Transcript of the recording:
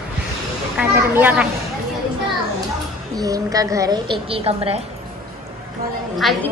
कहाँ मेरे मियाँ कहाँ है? ये इनका घर है, एक ही कमरा है। आज।